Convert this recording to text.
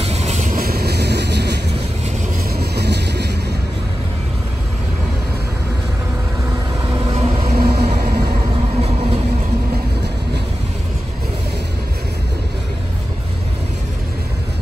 (no speech)